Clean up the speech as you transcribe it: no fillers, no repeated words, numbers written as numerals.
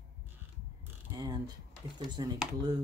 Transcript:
And if there's any glue